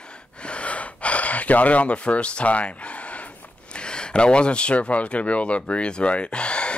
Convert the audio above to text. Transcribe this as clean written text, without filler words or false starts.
Got it on the first time. And I wasn't sure if I was going to be able to breathe right.